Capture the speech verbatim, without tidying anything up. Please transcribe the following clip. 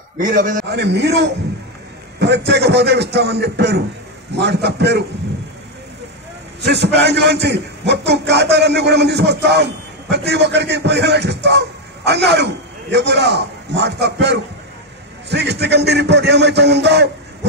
మీరు అభినందన. కానీ మీరు ప్రత్యేక హోదా ఇస్తామని చెప్పారు, మాట తప్పారు. స్విస్ బ్యాంక్ లోంచి మొత్తం ఖాతాలన్నీ కూడా మనం తీసుకొస్తాం, ప్రతి ఒక్కరికి పదిహేను లక్షలు ఇస్తాం అన్నారు. ఎవరా మాట తప్పారు. శ్రీకృష్ణ కమిటీ రిపోర్ట్ ఏమైతే ఉందో.